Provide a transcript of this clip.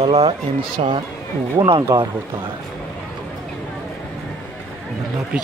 वाला इंसान गुनाहगार होता है। बंदा।